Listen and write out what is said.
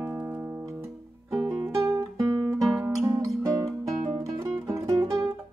(no speech)